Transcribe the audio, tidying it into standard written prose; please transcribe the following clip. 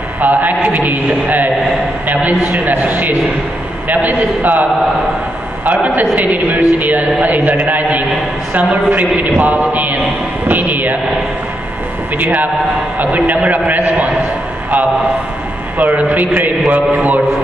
Activities at Nepalese Student Association. Nepalese Arkansas State University is organizing summer trip to Nepal and India. We do have a good number of response for 3 credit work towards.